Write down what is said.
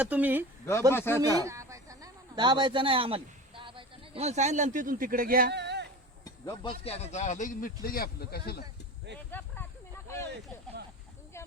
तुम्ही पण गप बसा तुम्ही आता. दाबायचं नाही आम्हाला. तुम्हाला सांगितलं ना, तिथून तिकडे घ्या. गप बस की आता, झालं की मिटलं की आपलं, कशाला?